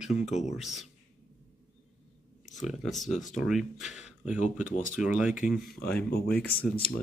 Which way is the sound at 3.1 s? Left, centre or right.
Left.